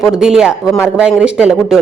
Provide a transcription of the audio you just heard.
പൊറുതിയില്ല, ഇവന്മാർക്ക് ഭയങ്കര ഇഷ്ടമല്ല കുട്ടികൾ.